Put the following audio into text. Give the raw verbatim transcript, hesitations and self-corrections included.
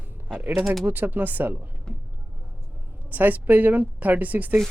আর এটা থাকবে হচ্ছে আপনার সালোয়ার। সাইজ পেয়ে যাবেন থার্টি সিক্স থেকে।